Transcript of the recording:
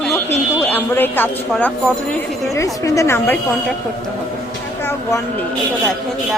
কিন্তু এমব্রয়ডারি কাজ করা কটনের ভিতরে। স্ক্রিনে নাম্বারে কন্ট্যাক্ট করতে হবে। টাকা ওনলি। এটা দেখেন।